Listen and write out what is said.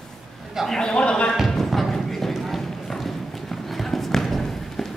いや、山田お前。